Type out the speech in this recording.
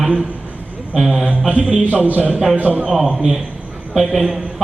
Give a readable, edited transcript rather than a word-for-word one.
อธิบดีส่งเสริมการส่งออกเนี่ยไปเป็น